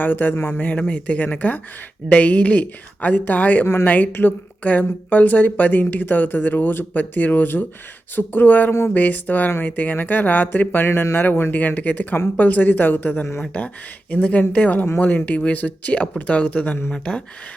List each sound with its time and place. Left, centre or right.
0.0 s speech: left
14.1 s speech: left